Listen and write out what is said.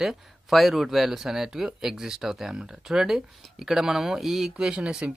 అంటే 5 root values అనేటివి exist అవుతాయి అన్నమాట. చూడండి, ఇక్కడ మనము ఈ ఈక్వేషన్.